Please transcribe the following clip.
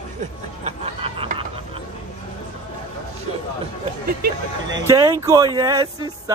Quem conhece sabe.